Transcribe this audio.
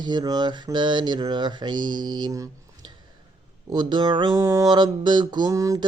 الرحمن الرحيم. ادعوا ربكم.